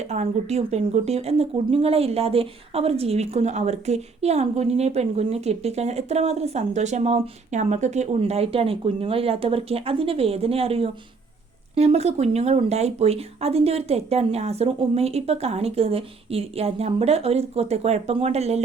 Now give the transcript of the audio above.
ആൺകുട്ടിയും പെൺകുട്ടിയും എന്ന കുഞ്ഞുങ്ങളെ ഇല്ലാതെ അവർ ജീവിക്കുന്നു. അവർക്ക് ഈ ആൺകുഞ്ഞിനെ പെൺകുഞ്ഞിനെ കിട്ടിക്കഴിഞ്ഞാൽ എത്രമാത്രം സന്തോഷമാവും. ഞമ്മൾക്കൊക്കെ ഉണ്ടായിട്ടാണ്, കുഞ്ഞുങ്ങളില്ലാത്തവർക്ക് അതിന്റെ വേദന അറിയൂ. നമ്മൾക്ക് കുഞ്ഞുങ്ങൾ ഉണ്ടായിപ്പോയി, അതിന്റെ ഒരു തെറ്റാണ് നാസറും ഉമ്മയും ഇപ്പം കാണിക്കുന്നത്. നമ്മുടെ ഒരു കുഴപ്പം കൊണ്ടല്ലല്ലോ.